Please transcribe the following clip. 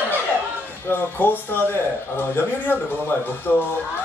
これコースターで、読売ランドこの前僕と。